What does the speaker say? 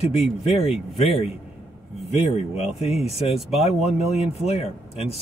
To be very, very, very wealthy, he says, buy 1 million Flare and